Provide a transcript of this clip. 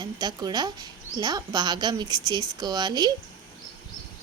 అంతా కూడా ఇలా బాగా మిక్స్ చేసుకోవాలి.